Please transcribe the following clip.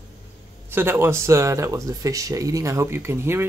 So that was the fish eating. I hope you can hear it.